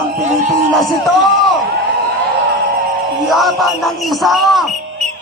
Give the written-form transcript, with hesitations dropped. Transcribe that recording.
Pilipinas ito! Laban ng isa!